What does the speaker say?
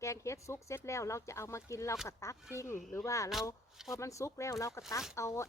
กงเห็ดสุกเสร็จแล้วเราจะเอามากินเราก็ตักทิ้ง หรือว่าเราพอมันสุกแล้วเราก็ตักเอา